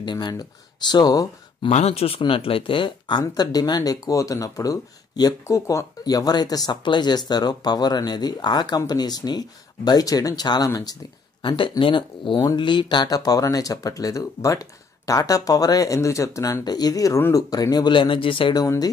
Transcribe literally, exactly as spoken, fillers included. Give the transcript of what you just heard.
Demand. So మనం చూసుకున్నట్లయితే అంత డిమాండ్ ఎక్కువ అవుతున్నప్పుడు ఎక్కువ ఎవరైతే సప్లై చేస్తారో పవర్ అనేది ఆ కంపెనీస్ని బై చేయడం చాలా మంచిది. అంటే నేను ఓన్లీ టాటా పవర్ అనే చెప్పట్లేదు, బట్ టాటా పవరే ఎందుకు చెప్తున్నా అంటే ఇది రెండు renewable energy side ఉంది.